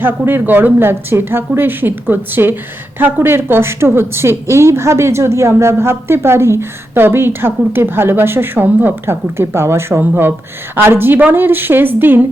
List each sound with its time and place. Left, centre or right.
0.0 s a woman's voice: right